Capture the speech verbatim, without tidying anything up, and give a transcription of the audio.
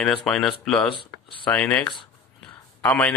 Minus minus plus sine x. આ minus.